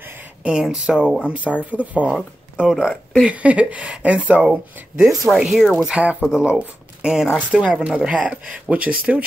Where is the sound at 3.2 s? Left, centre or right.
Right.